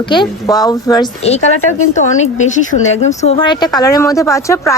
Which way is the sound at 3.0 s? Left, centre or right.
Left.